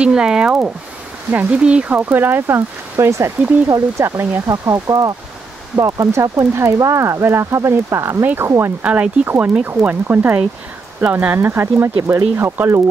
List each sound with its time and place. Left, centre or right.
0.0 s speech: centre
2.0 s speech: right
4.5 s speech: right
8.8 s speech: centre
11.3 s speech: right